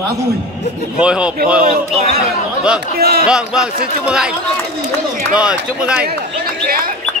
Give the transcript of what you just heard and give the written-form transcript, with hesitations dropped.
Quá vui. Hồi hộp, hồi hộp. Vâng, vâng, vâng, xin chúc mừng anh. Rồi, chúc mừng anh.